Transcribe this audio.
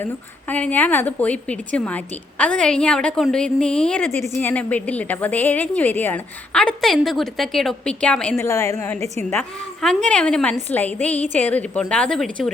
അങ്ങനെ ഞാൻ അത് പോയി പിടിച്ച് മാറ്റി. അത് കഴിഞ്ഞ് അവിടെ കൊണ്ടുപോയി നേരെ തിരിച്ച് ഞാൻ ബെഡിലിട്ടപ്പോൾ അത് എഴഞ്ഞു വരികയാണ്. അടുത്ത എന്ത് കുരുത്തക്കേട് ഒപ്പിക്കാം എന്നുള്ളതായിരുന്നു അവന്റെ ചിന്ത. അങ്ങനെ അവന് മനസ്സിലായി, ഇതേ ഈ ചെയർ ഇരിപ്പുണ്ട്, അത് പിടിച്ച്.